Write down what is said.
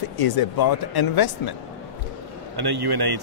Is about investment. And at UNAIDS,